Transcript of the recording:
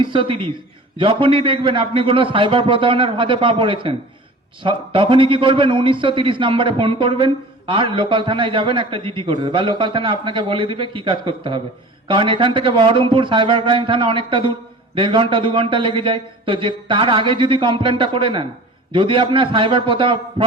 1930। যখনই দেখবেন আপনি কোনো সাইবার প্রতারণার ফাঁদে পা পড়েছেন, তখনই কি করবেন, 1930 নাম্বারে ফোন করবেন আর লোকাল থানায় যাবেন, একটা জিডি করবে, বা লোকাল থানা আপনাকে বলে দিবে কি কাজ করতে হবে। কারণ এখান থেকে বহরমপুর সাইবার ক্রাইম থানা অনেকটা দূর, 1.5 ঘন্টা 2 ঘন্টা লেগে যায়। তো যে তার আগে যদি কমপ্লেনটা করে নেন, যদি আপনার সাইবার ফ্রড।